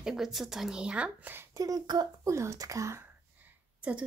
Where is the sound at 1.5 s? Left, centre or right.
Right.